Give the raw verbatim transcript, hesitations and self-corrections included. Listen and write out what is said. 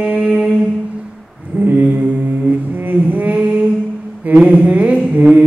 Hey, hey, hey, hey, hey.